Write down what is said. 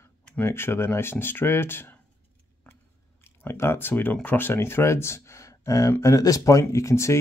Make sure they're nice and straight, like that, so we don't cross any threads. And at this point, you can see